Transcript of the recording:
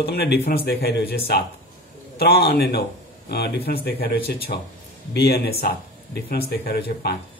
તમને ડિફરન્સ દેખાઈ રહ્યો છે 7. 3 અને 9, ડિફરન્સ દેખાઈ રહ્યો છે 6. 2 અને 7, ડિફરન્સ દેખાઈ રહ્યો છે 5.